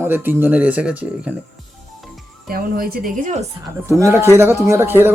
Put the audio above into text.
আমাদের তিনজনের এসে গেছে এখানে। কেমন হয়েছে দেখেছো? সাদা। তুমি এটা খেয়ে দেখো, তুমি এটা খেয়ে দেখো।